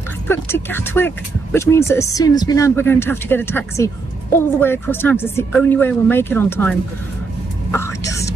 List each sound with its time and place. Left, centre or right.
0.3 s speech: centre
7.7 s whispering: centre